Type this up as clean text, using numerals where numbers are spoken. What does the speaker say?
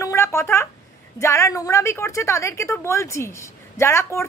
নোংরা কথা। যারা নোংরামি করছে তাদেরকে তো বলছিস, যারা।